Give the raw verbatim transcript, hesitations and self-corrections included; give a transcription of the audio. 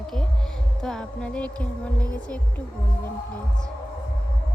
তো আপনাদের কেমন লেগেছে একটু বলবেন প্লিজ।